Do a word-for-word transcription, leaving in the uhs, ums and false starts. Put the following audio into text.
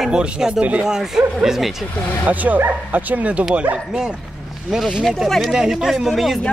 Борщ на столі. Візьміть. А що, а чим недовольні? Ми, ми розумієте, ми не агітуємо, ми їздимо.